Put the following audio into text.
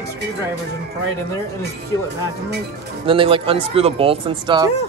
Screwdrivers and pry it in there and just peel it back. And like, And then they like unscrew the bolts and stuff. Yeah.